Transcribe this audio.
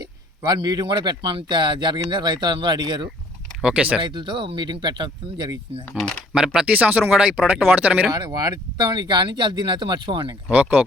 వాళ్ళు మీటింగ్ కూడా పెట్టమని జరిగింది. రైతులందరూ అడిగారు. Okay sir. రైతులతో మీటింగ్ పెట్టడం జరిగింది. మరి ప్రతి సంవత్సరం కూడా ఈ ప్రోడక్ట్ వాడతారా మీరు? వాడుతాం. కానీ దీన్ని అయితే మర్చిపోమండి ఇంకా. ఓకే.